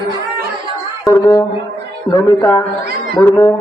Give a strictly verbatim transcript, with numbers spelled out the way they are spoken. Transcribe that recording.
Murmu, Namita Murmu.